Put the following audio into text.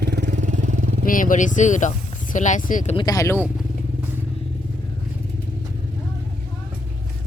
แม่บ่ได้ซื้อดอกส่วนหลายซื้อก็มีแต่ให้ลูก